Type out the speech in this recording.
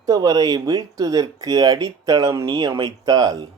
அடுத்தவரை வீழ்த்துதற்கு அடித்தளம் நீ அமைத்தால்.